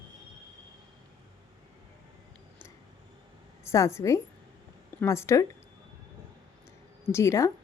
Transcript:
ಸಾಸಿವೆ, ಮಸ್ಟರ್ಡ್, ಜೀರಾ.